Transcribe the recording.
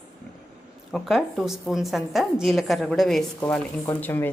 ఒక 2 స్పూన్స్ అంతా జీలకర్ర కూడా వేసుకోవాలి. ఇంకొంచెం.